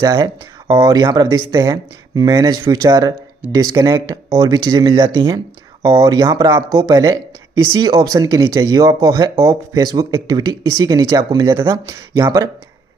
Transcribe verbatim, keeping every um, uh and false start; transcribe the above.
है। और यहाँ पर आप देख सकते हैं manage future, disconnect और भी चीज़ें मिल जाती हैं। और यहाँ पर आपको पहले इसी ऑप्शन के नीचे ये आपको है of Facebook activity, इसी के नीचे आपको मिल जाता था यहाँ पर।